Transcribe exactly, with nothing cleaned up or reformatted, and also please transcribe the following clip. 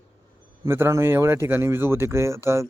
मित्रांनो, एवढ्या ठिकाणी वीज उभं तिकडे आता.